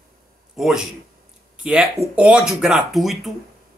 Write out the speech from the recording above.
hoje, que é o ódio gratuito.